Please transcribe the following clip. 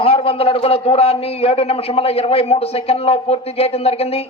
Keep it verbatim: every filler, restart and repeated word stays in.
ఆరు వందల అడుగుల దూరాన్ని ఏడు నిమిషముల ఇరవై మూడు సెకండ్లో పూర్తి చేయడం జరిగింది.